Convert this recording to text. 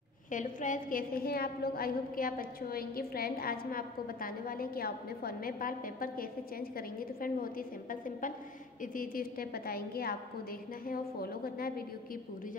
Hello friends, कैसे हैं आप लोग? I hope कि आप अच्छे होंगे। फ्रेंड, आज मैं आपको बताने वाले हैं कि आप अपने फ़ोन में वॉलपेपर कैसे चेंज करेंगे। तो फ्रेंड, बहुत ही simple simple easy easy step बताएंगे, आपको देखना है और फॉलो करना है वीडियो की पूरी।